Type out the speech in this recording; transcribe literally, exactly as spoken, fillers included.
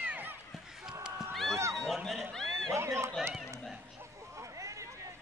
One minute, one minute left in the match.